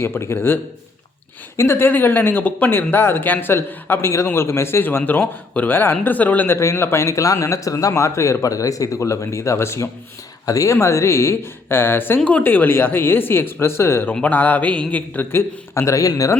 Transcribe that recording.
செய்யப்படுகிறது. இந்த தேதிகளில் நீங்கள் புக் பண்ணியிருந்தால் அது கேன்சல் அப்படிங்கிறது உங்களுக்கு மெசேஜ் வந்துடும். ஒருவேளை அன்ரிசர்வில் இந்த ட்ரெயினில் பயணிக்கலாம்னு நினச்சிருந்தால் மாற்று ஏற்பாடுகளை செய்து கொள்ள வேண்டியது அவசியம். அதே மாதிரி செங்கோட்டை வழியாக ஏசி எக்ஸ்பிரஸ் ரொம்ப நாளாகவே இயங்கிக்கிட்டு இருக்குது. அந்த ரயில் நிரந்தர.